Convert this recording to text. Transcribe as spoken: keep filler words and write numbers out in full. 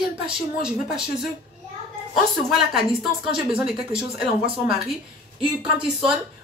Viennent pas chez moi, je ne vais pas chez eux. On se voit là qu'à distance, quand j'ai besoin de quelque chose, elle envoie son mari. Et quand il sonne,